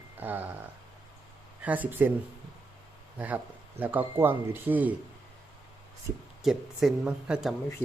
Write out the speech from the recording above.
50 เซน นะครับ แล้วก็กว้างอยู่ที่ 17 เซนมั้งถ้าจำไม่ผิด